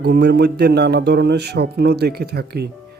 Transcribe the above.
ঘুমের মধ্যে নানা ধরনের স্বপ্ন দেখে থাকি।